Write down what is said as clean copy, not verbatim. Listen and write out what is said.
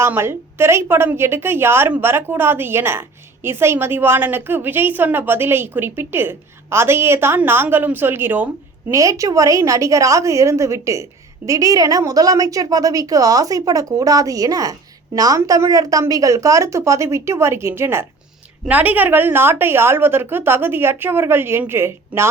திரைப்படம் எடுக்க யாரும் வரக்கூடாது என இசை மதிவாணனுக்கு விஜய் சொன்ன பதிலை குறிப்பிட்டு, அதையே தான் நாங்களும் சொல்கிறோம். நேற்று வரை நடிகராக இருந்துவிட்டு திடீரென முதலமைச்சர் பதவிக்கு ஆசைப்படக்கூடாது என நாம் தமிழர் தம்பிகள் கருத்து பதிவிட்டு வருகின்றனர். நடிகர்கள் நாட்டை ஆள்வதற்கு தகுதியற்றவர்கள் என்று.